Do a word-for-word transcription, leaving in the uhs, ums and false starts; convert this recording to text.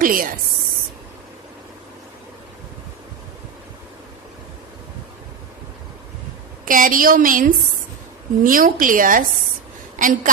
Nucleus. Karyo means nucleus and.